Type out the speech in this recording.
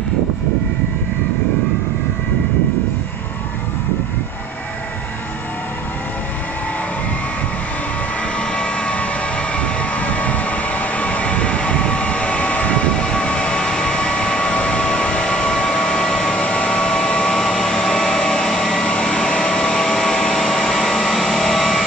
(no speech)